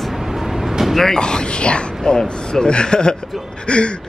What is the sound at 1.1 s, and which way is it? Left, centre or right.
Speech, left.